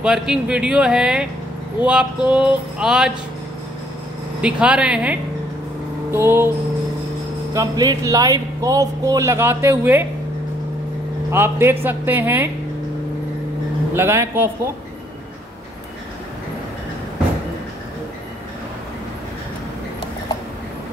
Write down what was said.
Working video है वो आपको आज दिखा रहे हैं। तो कंप्लीट लाइव कॉफ को लगाते हुए आप देख सकते हैं, लगाएं कॉफ को।